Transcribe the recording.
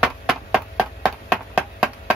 (no speech)